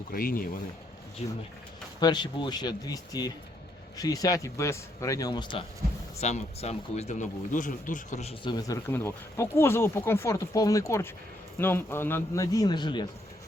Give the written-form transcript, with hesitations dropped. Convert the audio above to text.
Україні вони Джинми. Перші були ще 260 і без переднього моста. Саме колись давно були. Дуже, дуже хорошо себе зарекомендував. По кузову, по комфорту, повний корч, но надійне железо.